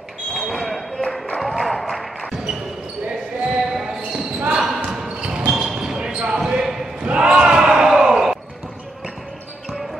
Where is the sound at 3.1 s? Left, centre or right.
Centre.